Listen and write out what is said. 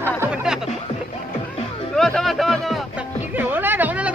Sama, sama, sama, sama. Wala na, ako na lang.